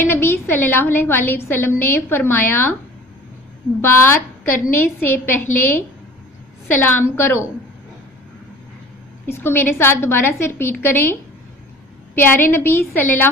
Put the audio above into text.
नबी सल्लल्लाहु अलैहि वसल्लम ने फरमाया, बात करने से पहले सलाम करो। इसको मेरे साथ दोबारा से रिपीट करें। प्यारे नबी सल्लल्लाहु।